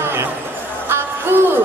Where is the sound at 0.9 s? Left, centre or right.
Right.